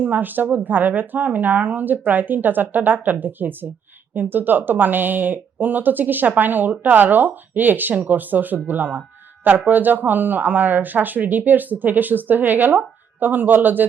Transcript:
মাস যাবৎ ঘাড়ে ব্যথা। আমি নারায়ণগঞ্জে প্রায় 3টা 4টা ডাক্তার দেখিয়েছি, কিন্তু তো মানে উন্নত চিকিৎসা পাইনি, উল্টা আরো রিয়েকশন করছে ওষুধগুলো আমার। তারপরে যখন আমার শাশুড়ি ডিপিআরসি থেকে সুস্থ হয়ে গেল, তখন বলল যে